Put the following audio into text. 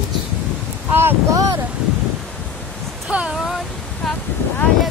Agora estou onde? Na praia.